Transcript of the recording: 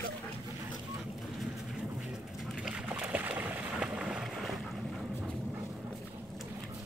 (no speech)